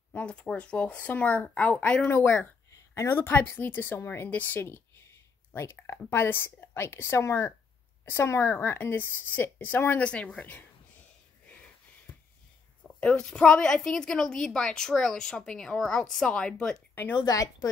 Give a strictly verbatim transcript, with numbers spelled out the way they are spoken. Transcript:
Not the forest, well, somewhere out, I don't know where. I know the pipes lead to somewhere in this city. Like, by this, like, somewhere, somewhere in this, somewhere in this neighborhood. It was probably, I think it's gonna lead by a trail or something, or outside, but I know that, but.